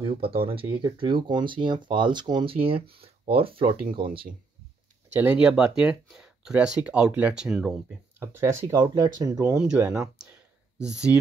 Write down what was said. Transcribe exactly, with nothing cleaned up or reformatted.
View पता होना चाहिए कि ट्रू कौन सी हैं, फॉल्स कौन सी हैं और फ्लोटिंग कौन सी। चलें जी, अब आते हैं thoracic outlet syndrome पे। अब thoracic outlet syndrome जो है ना, ज़ीरो।